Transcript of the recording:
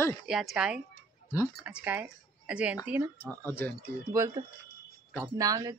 ये आज का है? आज का है? आज जयंती है ना? हाँ, आज जयंती है। बोल तो। का? नाम ले।